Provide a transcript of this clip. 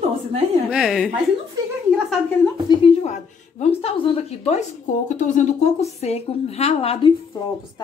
Doce, né, Rian? É. Mas ele não fica, engraçado que ele não fica enjoado. Vamos estar usando aqui dois cocos, tô usando coco seco, ralado em flocos, tá?